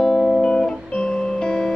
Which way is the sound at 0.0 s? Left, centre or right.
Centre.